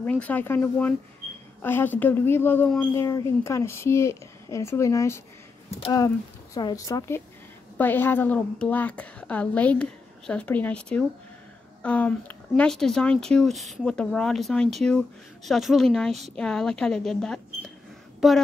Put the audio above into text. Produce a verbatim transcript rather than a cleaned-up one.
Ringside kind of one. It has the W W E logo on there. You can kinda see it, and it's really nice. Um, sorry, I just dropped it. But it has a little black, uh, leg, so that's pretty nice too. Um, nice design too. It's with the Raw design too, so it's really nice. Uh, I liked how they did that. But, uh,